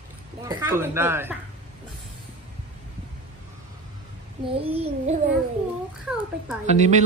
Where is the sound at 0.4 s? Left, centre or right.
Centre.